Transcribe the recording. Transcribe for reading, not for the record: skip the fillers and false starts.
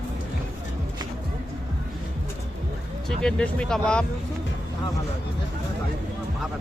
Chicken রেশমি কাবাব।